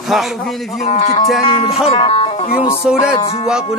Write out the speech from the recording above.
معروفين في يوم الكتاني يوم الحرب ويوم الصولات زواق.